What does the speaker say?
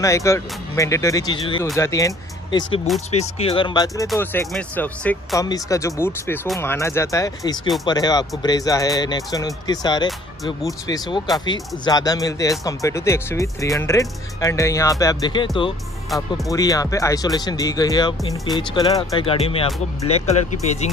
एक मैंडेटरी चीज़ हो जाती है। इसके बूट स्पेस की अगर हम बात करें तो सेगमेंट सबसे कम इसका जो बूट स्पेस वो माना जाता है। इसके ऊपर है आपको ब्रेजा है, नेक्सॉन, उसके सारे जो बूट स्पेस है वो काफ़ी ज़्यादा मिलते हैं as compare to the XUV 300। And यहाँ पे आप देखें तो आपको पूरी यहाँ पे आइसोलेशन दी गई है। अब इन पेज कलर कई गाड़ियों में आपको ब्लैक कलर की पेजिंग।